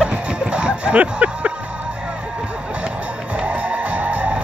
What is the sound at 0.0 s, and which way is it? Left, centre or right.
Music, centre.